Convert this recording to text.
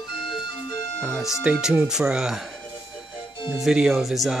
Stay tuned for the video of his